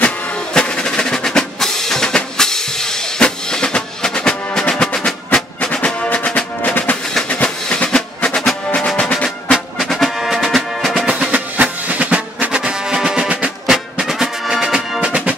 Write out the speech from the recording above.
(no speech)